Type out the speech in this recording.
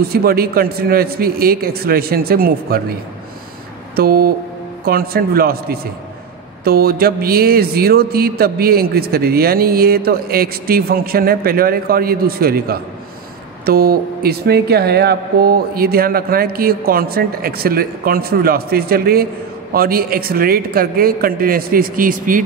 दूसरी body continuously एक acceleration से मूव कर रही है, तो कांस्टेंट वेलोसिटी से। तो जब ये ज़ीरो थी तब भी ये इंक्रीज़ कर रही थी, यानी ये तो x T function है पहले वाले का और ये दूसरे वाले का। तो इसमें क्या है, आपको ये ध्यान रखना है कि ये कांस्टेंट वेलोसिटी से चल रही है और ये एक्सेलरेट करके कंटिन्यूसली इसकी स्पीड।